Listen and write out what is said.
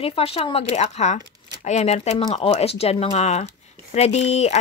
Very fast siyang mag-react ha. Ayan, meron tayong mga OS dyan, mga ready.